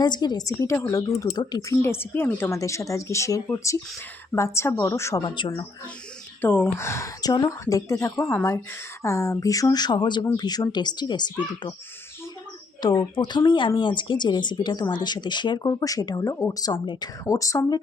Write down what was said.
আজকে রেসিপিটা হলো দুটো টিফিন রেসিপি আমি তোমাদের সাথে আজকে শেয়ার করছি, বাচ্চা বড় সবার জন্য। তো চলো দেখতে থাকো আমার ভীষণ সহজ এবং ভীষণ টেস্টি রেসিপি দুটো। তো প্রথমেই আমি আজকে যে রেসিপিটা তোমাদের সাথে শেয়ার করব সেটা হলো oats omelette. Oats omelette.